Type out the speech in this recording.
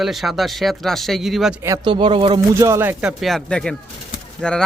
সাদা শ্বেত রাজশাহী গিরিবাজ, এত বড় বড় মুজাওয়ালা একটা পেয়ার দেখেন। যারা।